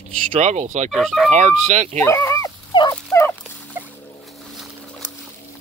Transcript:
Struggles like there's hard scent here.